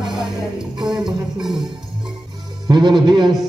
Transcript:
Pueden bajar sus manos. Muy buenos días.